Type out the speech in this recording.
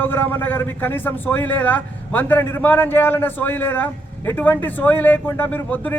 రామన్న గారు, మీకు కనీసం సోయి లేదా? వంతెన నిర్మాణం చేయాలన్న సోయి లేదా? ఎటువంటి సోయి లేకుండా మీరు మొద్దు.